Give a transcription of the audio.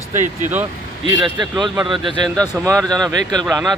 ರಸ್ತೆ ಇತ್ತಿದು. ಈ ರಸ್ತೆ ಕ್ಲೋಸ್ ಮಾಡಿರೋ ದೆಸೆಯಿಂದ ಸುಮಾರು ಜನ ವೆಹಿಕಲ್ಗಳು.